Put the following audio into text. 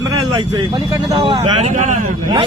काय जायचंय? पलीकडनं जावा. गाडी काढा.